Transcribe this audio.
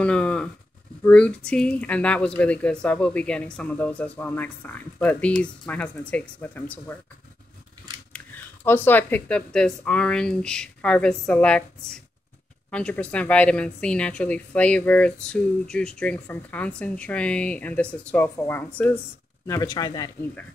Brewed tea, and that was really good. So I will be getting some of those as well next time. But these my husband takes with him to work. Also, I picked up this Orange Harvest Select 100% vitamin C, naturally flavored, 2 juice drink from concentrate, and this is 12 full ounces. Never tried that either.